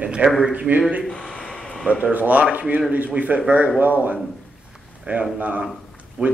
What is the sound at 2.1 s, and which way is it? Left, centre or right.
A man's voice, right.